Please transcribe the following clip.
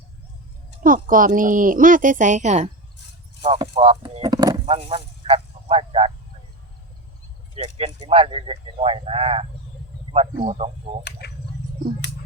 นอกกรอบนี่มาแต่ไสค่ะ นอกกรอบนี่มันคัดออกมาจาก เรียกเป็นที่มาเล็กๆน้อยๆนะ มาตัวสองตัว